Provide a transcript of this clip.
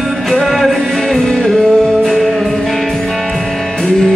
Superhero.